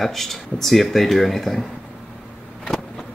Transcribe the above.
Let's see if they do anything.